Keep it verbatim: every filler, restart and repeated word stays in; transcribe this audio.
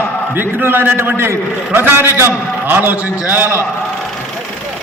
విఘ్నులైనటువంటి ప్రజానీకం ఆలోచించాల.